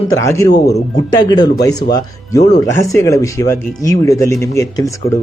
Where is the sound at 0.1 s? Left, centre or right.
Centre.